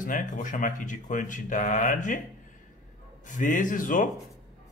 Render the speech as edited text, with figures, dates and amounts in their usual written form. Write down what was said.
Né, que eu vou chamar aqui de quantidade, vezes o